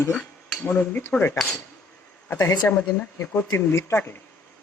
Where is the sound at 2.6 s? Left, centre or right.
Left.